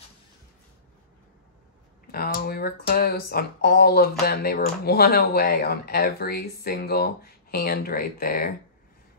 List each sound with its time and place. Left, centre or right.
2.0 s speech: left